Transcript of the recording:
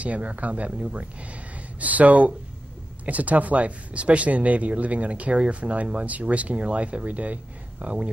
Air Combat Maneuvering. So it's a tough life, especially in the Navy. You're living on a carrier for 9 months. You're risking your life every day when you're